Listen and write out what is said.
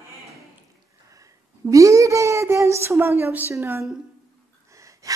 미래에 대한 소망이 없이는.